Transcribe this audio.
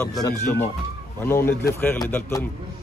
De la musique. Exactement. Maintenant, on aide les frères, les Dalton.